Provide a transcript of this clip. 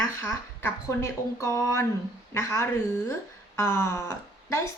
นะคะกับคนในองค์กรนะคะหรือ ได้